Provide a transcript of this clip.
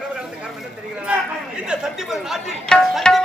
காரணம் என்ன தெரிகிறதா? இந்த சத்தியபுர நாட்டில்.